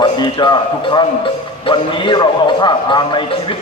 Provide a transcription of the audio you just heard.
วัสดีจ้าทุกท่าน วันนี้เราเอาท่าทางในชีวิต